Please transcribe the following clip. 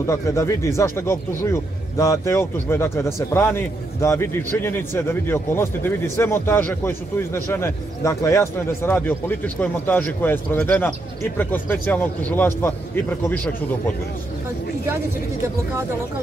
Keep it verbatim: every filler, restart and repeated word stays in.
Dakle, da vidi zašto ga optužuju, da te optužbe, dakle, da se brani, da vidi činjenice, da vidi okolnosti, da vidi sve montaže koje su tu iznešene. Dakle, jasno je da se radi o političkoj montaži koja je sprovedena i preko specijalnog tužilaštva i preko Višeg suda u Podgorici. I dalje će biti deblokada lokalne.